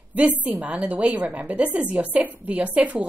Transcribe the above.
This siman, and the way you remember this is Yosef, Yosef.